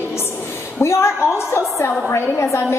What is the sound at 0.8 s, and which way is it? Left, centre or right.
A woman's voice, left.